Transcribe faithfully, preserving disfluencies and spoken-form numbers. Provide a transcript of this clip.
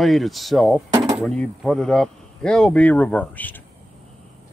Blade itself, when you put it up, it'll be reversed.